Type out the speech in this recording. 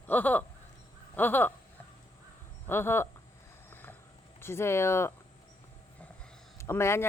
어허, 어허, 어허. 주세요. 엄마.